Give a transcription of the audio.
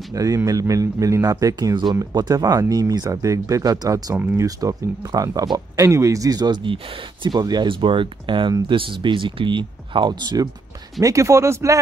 Melina Perkins or whatever her name is. I beg her to add some new stuff in Canva. But anyways, this is just the tip of the iceberg, and this is basically how to make your photos blend.